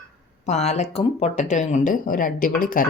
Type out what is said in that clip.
പാലക്കും പൊട്ടറ്റോയും കൊണ്ട് ഒരു അടിപൊളി കറി.